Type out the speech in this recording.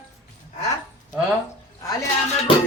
હા. હા. આલે આમાં.